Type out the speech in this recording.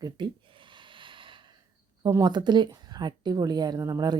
കിട്ടി. അപ്പോൾ മൊത്തത്തിൽ അടിപൊളിയായിരുന്നു. നമ്മളെ.